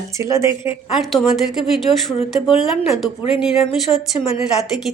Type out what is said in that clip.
লাগছিল দেখে। আর তোমাদেরকে ভিডিও শুরুতে বললাম না দুপুরে নিরামিষ হচ্ছে, মানে রাতে।